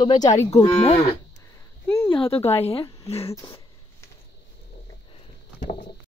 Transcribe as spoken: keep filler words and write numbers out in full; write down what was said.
तो मैं जा रही गोठ में, यहाँ तो गाय है।